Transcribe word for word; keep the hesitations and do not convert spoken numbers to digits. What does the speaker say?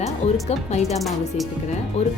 ஒரு கப் மைதா மாவு சேர்த்துக்கிறேன். ஒரு.